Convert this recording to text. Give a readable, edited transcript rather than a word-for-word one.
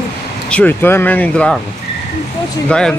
Čuj, to je meni drago. Da je.